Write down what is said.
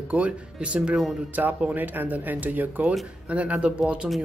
Code. You simply want to tap on it and then enter your code, and then at the bottom you